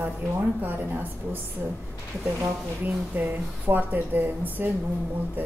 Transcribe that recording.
Ilarion, care ne-a spus câteva cuvinte foarte dense, nu multe.